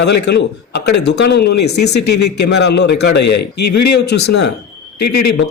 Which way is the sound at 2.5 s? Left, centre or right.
Left.